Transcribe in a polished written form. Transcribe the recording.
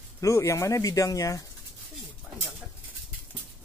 Lu yang mana bidangnya? Ini panjang kan?